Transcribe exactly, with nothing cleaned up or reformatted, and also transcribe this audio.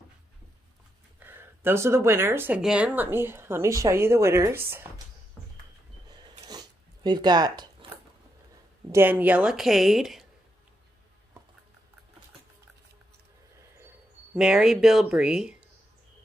Those are the winners. Again, let me let me show you the winners. We've got Daniela Cade, Mary Bilbrey,